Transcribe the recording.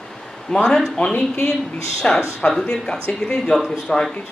মহারাজ, অনেকের বিশ্বাস সাধুদের কাছে গেলেই যথেষ্ট, আর কিছু।